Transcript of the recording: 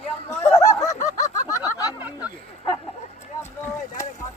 એમ ન હોય.